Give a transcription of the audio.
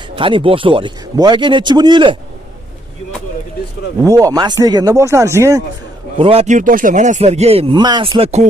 Qani, boshlab oling. Boy aka, nechi buni yili? 24 aka, без проблем. Vo, masla ekanda boshlanishiga. Hurmatli yurtdoshlar, mana sizlarga masla.